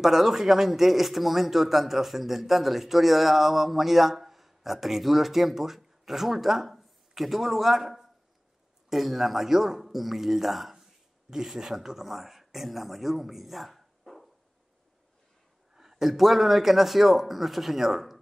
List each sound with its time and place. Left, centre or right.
0.0 s speech: centre
15.7 s speech: centre